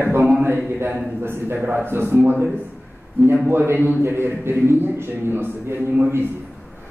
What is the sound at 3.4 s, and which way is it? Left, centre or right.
A man's voice, right.